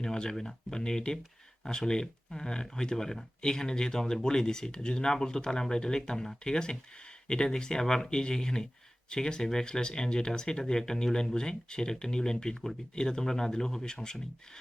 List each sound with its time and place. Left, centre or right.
0.0 s speech: left